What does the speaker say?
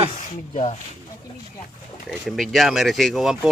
Media. 6:30, may resibo 1/4.